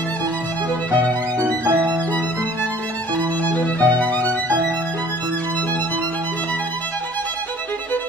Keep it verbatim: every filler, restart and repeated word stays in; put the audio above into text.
(no speech)